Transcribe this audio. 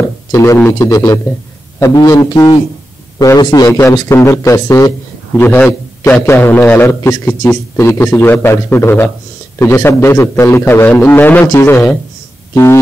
चलिए अब नीचे देख लेते हैं। अभी इनकी पॉलिसी है कि अब इसके अंदर कैसे जो है क्या क्या होने वाला और किस किस चीज़ तरीके से जो है पार्टिसिपेट होगा। तो जैसा आप देख सकते हैं लिखा हुआ है, नॉर्मल चीज़ें हैं कि।